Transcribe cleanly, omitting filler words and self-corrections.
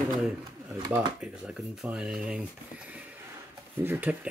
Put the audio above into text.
I bought because I couldn't find anything. These are Tech.